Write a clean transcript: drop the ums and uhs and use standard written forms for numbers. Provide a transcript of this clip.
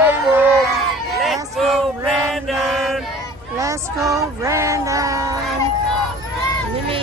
Let's go, Brandon. Let's go, Brandon.